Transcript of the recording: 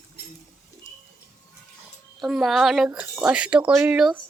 তো মা অনেক কষ্ট করলো।